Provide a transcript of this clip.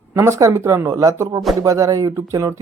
नमस्कार मित्रांनो, लातूर प्रॉपर्टी बाजार या यूट्यूब चॅनलवरती.